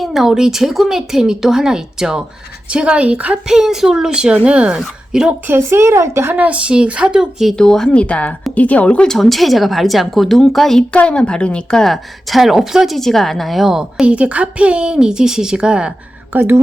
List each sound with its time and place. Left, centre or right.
0.0 s a woman's voice: centre
2.6 s speech: right
3.4 s a woman's voice: centre
5.1 s a woman's voice: centre
5.6 s speech: right
6.3 s speech: right; by 7.5 s centre
7.6 s speech: centre
7.9 s a woman's voice: left
9.0 s a woman's voice: centre
10.9 s a woman's voice: left
11.8 s a woman's voice: centre
13.0 s a woman's voice: centre
14.0 s speech: right
16.3 s speech: right